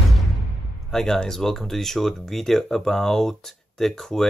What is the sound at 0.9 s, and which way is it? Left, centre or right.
Speech, centre.